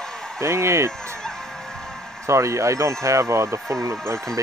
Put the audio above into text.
Dang it. Sorry, I don't have the full.